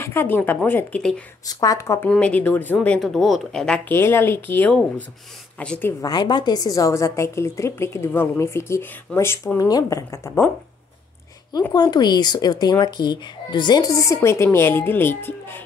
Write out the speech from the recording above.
Mercadinho, tá bom, gente? Que tem os 4 copinhos medidores, um dentro do outro. É daquele ali que eu uso. A gente vai bater esses ovos até que ele triplique de volume e fique uma espuminha branca, tá bom? Enquanto isso, eu tenho aqui 250 ml de leite.